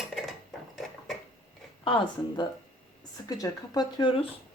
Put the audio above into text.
Ağzını da sıkıca kapatıyoruz.